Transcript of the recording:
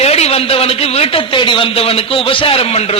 தேடி வந்தவனுக்கு, வீட்டை தேடி வந்தவனுக்கு உபசாரம் பண்றது.